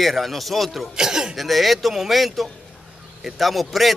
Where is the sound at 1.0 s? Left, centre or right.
Centre.